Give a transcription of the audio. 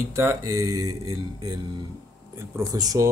El profesor.